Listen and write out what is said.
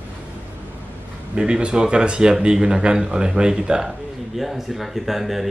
Baby Push Walker siap digunakan oleh bayi kita. Ini dia hasil rakitan dari